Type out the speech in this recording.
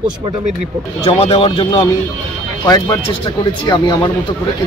পোস্টমর্টমের report জমা দেওয়ার জন্য আমি কয়েকবার চেষ্টা করেছি, আমি আমার মতো করে।